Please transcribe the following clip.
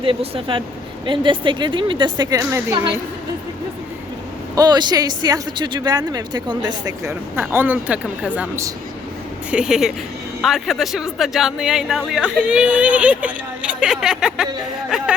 Bu sefer benim desteklediğim mi desteklemediğim mi? O şey siyahlı çocuğu beğendim ya, bir tek onu destekliyorum. Ha, onun takımı kazanmış. Arkadaşımız da canlı yayın alıyor.